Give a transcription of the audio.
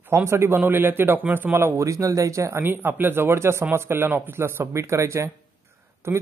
फॉर्मसाठी बनवलेले आहे ते डॉक्युमेंट्स तुम्हाला ओरिजिनल द्यायचे आहे आणि आपल्या जवळच्या समाज कल्याण ऑफिसला सबमिट करायचे आहे. तुम्ही.